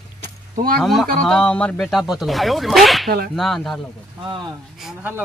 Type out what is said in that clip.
तू आंख बंद करो। हां हमर बेटा बतलो ना अंधार लगो। हां अंधार।